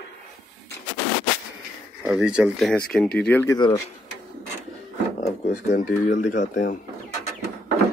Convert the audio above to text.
अभी चलते हैं इसके इंटीरियर की तरफ, आपको इसका इंटीरियर दिखाते हैं हम।